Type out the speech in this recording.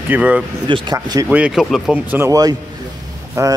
Give her just catch it with a couple of pumps and away.